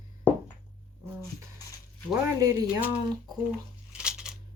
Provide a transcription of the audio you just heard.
От. Валер'янку.